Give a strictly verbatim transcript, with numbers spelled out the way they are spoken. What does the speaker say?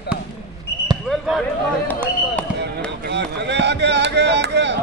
चले आगे आगे आगे।